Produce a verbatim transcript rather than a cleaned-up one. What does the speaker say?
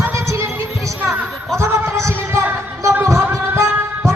ছিলেন বিতৃষ্ণা, কথাবার্তা ছিলেন তার নম্র ভদ্রতা।